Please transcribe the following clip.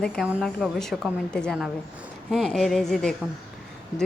কেমন লাগলো অবশ্যই কমেন্টে জানাবে। হ্যাঁ, এর এই যে দেখুন।